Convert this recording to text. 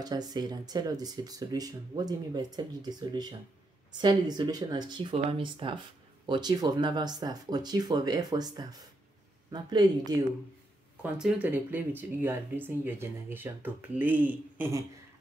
Abacha said and tell us the solution. What do you mean by tell you the solution? Tell you the solution as chief of army staff or chief of naval staff or chief of air force staff. Now play you do. Continue to play with you. You are losing your generation to play.